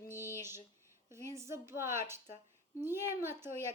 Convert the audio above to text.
Niży. Więc zobaczta, nie ma to jak.